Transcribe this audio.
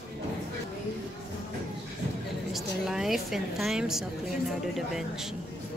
Here's the life and times of Leonardo da Vinci.